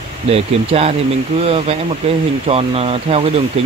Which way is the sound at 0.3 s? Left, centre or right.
Right.